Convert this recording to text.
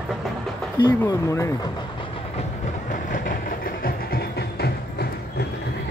কি মনে নেই।